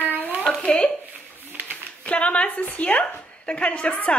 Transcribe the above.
Okay. Clara, malst du es hier? Dann kann ich das zeigen.